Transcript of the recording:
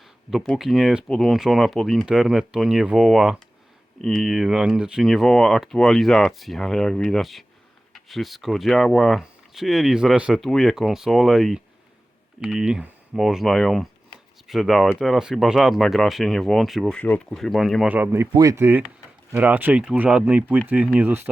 Dopóki nie jest podłączona pod internet, to nie woła i no, znaczy nie woła aktualizacji, ale jak widać, wszystko działa, czyli zresetuję konsolę i można ją sprzedawać. Teraz chyba żadna gra się nie włączy, bo w środku chyba nie ma żadnej płyty. Raczej tu żadnej płyty nie zostało.